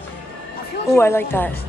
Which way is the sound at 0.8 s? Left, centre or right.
Centre.